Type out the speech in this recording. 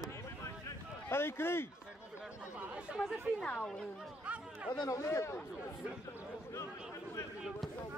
Olha aí, Cris! Mas afinal... Anda, não liga.